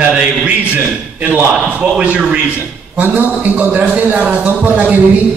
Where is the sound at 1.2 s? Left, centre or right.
Right.